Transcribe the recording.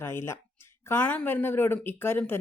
കാണാൻ വരുന്നവരോടും ഇക്കാര്യം തന്നെ.